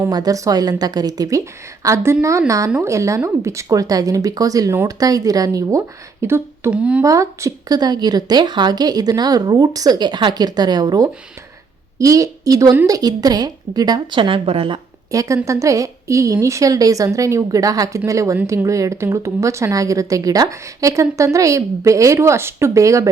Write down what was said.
Mother soil ಅಂತ ಕರಿತೀವಿ. ಅದನ್ನು ನಾನು ಎಲ್ಲನೂ ಬಿಚ್ಕೊಳ್ತಾ ಇದ್ದೀನಿ. Because ಇಲ್ಲಿ ನೋಡ್ತಾ ಇದ್ದೀರಾ ನೀವು, ಇದು ತುಂಬ ಚಿಕ್ಕದಾಗಿರುತ್ತೆ. ಹಾಗೆ ಇದನ್ನು ರೂಟ್ಸ್ಗೆ ಹಾಕಿರ್ತಾರೆ ಅವರು. ಇದೊಂದು ಇದ್ದರೆ ಗಿಡ ಚೆನ್ನಾಗಿ ಬರಲ್ಲ. ಯಾಕಂತಂದರೆ ಈ ಇನಿಷಿಯಲ್ ಡೇಸ್ ಅಂದರೆ ನೀವು ಗಿಡ ಹಾಕಿದ ಮೇಲೆ 1 ತಿಂಗಳು 2 ತಿಂಗಳು ತುಂಬ ಚೆನ್ನಾಗಿರುತ್ತೆ ಗಿಡ. ಯಾಕಂತಂದರೆ ಬೇರು ಅಷ್ಟು ಬೇಗ.